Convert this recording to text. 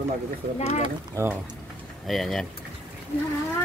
Lahat. Oo. Ayan, yan.